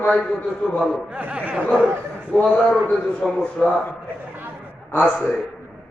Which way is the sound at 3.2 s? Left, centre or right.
Centre.